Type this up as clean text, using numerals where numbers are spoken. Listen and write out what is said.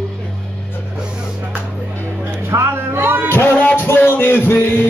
Kal dat gewoon neet.